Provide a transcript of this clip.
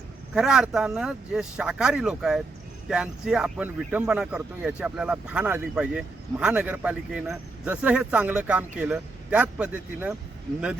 खऱ्या अर्थानं जे शाकाहारी लोक आहेत त्यांची आपण विटंबना करतो याची आपल्याला भान आली पाहिजे. महानगरपालिकेनं जसं हे चांगलं काम केलं त्याच पद्धतीनं नदी.